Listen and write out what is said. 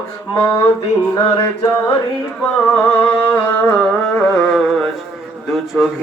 মদিনার চারিপাশ, দু চোখে।